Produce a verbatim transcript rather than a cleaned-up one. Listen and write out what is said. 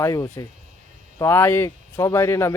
આવ્યું છે. તો આ એક સોબારીના.